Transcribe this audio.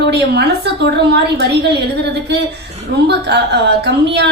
மனசை தொடுற மாதிரி வரிகள் எழுதுறதுக்கு ரொம்ப கம்மியான.